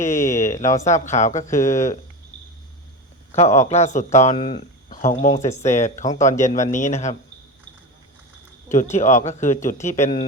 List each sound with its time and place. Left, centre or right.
0.0 s speech: left
1.5 s speech: centre
3.3 s speech: left
8.7 s speech: left